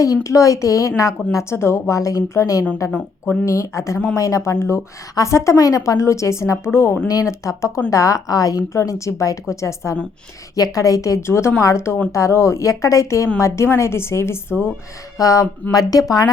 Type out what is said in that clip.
ఇంట్లో అయితే నాకు నచ్చదో వాళ్ళ ఇంట్లో నేను ఉండను. కొన్ని అధర్మమైన పనులు, అసత్యమైన పనులు చేసినప్పుడు నేను తప్పకుండా ఆ ఇంట్లో నుంచి బయటకు వచ్చేస్తాను. ఎక్కడైతే జూదం ఆడుతూ ఉంటారో, ఎక్కడైతే మద్యం అనేది సేవిస్తూ మద్యపాన.